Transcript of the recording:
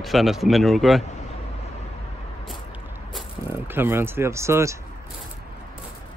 Fan of the mineral grey. I'll come round to the other side.